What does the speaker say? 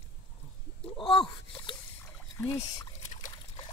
Oh, is.